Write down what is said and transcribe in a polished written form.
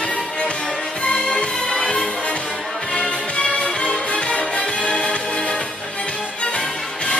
(no speech)